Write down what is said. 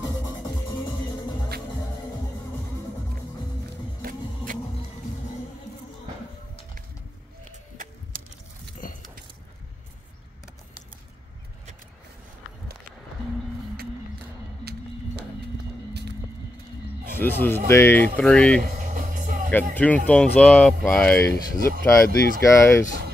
This is day 3. Got the tombstones up. I zip tied these guys.